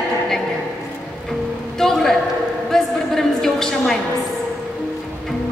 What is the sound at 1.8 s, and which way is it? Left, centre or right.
Speech, centre.